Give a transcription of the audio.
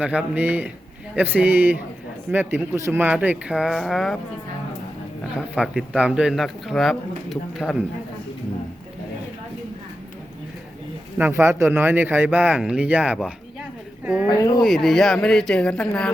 นะครับนี่ FC แม่ติ๋มกุสุมาด้วยครับ นะครับ ฝากติดตามด้วยนะครับทุกท่าน นางฟ้าตัวน้อยนี่ใครบ้างลีย่าบ่ โอ้ยลีย่าไม่ได้เจอกันตั้งนาน